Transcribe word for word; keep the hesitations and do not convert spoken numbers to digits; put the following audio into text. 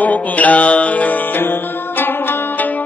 Cuộc đời.